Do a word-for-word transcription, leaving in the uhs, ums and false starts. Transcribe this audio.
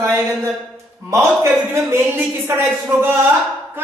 Saliva के अंदर। Mouth cavity में मेनली किसका डाइजेशन होगा?